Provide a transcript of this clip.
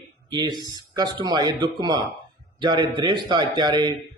એ કષ્ટમાં, એ દુઃખમાં જ્યારે દ્વેષ થાય ત્યારે.